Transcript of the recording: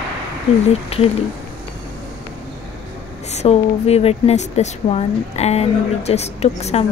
Literally. So we witnessed this one and we just took some